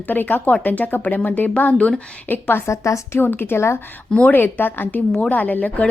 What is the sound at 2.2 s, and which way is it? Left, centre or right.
Speech, left.